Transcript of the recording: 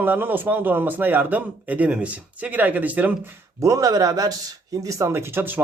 Osmanlı donanmasına yardım edememesi. Sevgili arkadaşlarım, bununla beraber Hindistan'daki çatışma